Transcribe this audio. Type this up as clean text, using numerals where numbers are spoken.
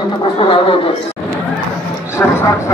कुस्ती लावली होती.